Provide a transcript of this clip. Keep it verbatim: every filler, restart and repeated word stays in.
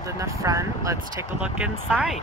In the front, let's take a look inside.